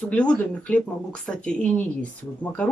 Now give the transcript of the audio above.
С углеводами хлеб могу, кстати, и не есть. Вот макароны.